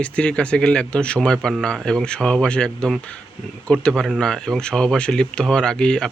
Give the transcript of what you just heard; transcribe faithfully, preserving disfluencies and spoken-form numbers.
স্ত্রীর কাছে গেলে একদম সময় পান না এবং সহবাসে একদম করতে পারেন না এবং সহবাসে লিপ্ত হওয়ার আগেই।